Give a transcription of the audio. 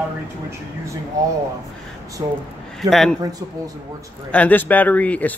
Battery to which you're using all of. So different principles, it works great. And this battery is